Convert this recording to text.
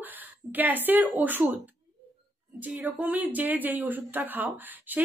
গ্যাসের ওষুধ যেরকমই যে যেই ওষুধটা খাও সেই।